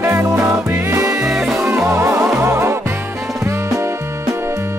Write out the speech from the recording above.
En un abismo.